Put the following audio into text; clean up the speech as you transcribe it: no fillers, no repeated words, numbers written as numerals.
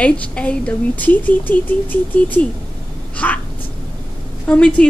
H-A-W-T-T-T-T-T-T-T. Hot. How many T's?